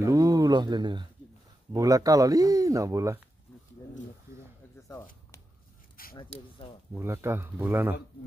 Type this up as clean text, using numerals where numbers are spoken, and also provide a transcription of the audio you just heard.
လူလီၤလၢန့ၣ်, ဘူးလၢကၢ်လီၤလံနီၤ ဘူးလၢ ဘူးလၢကၢ် ဘူးလၢနီၤ.